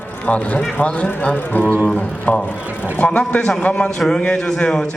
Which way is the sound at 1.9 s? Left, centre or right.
Left.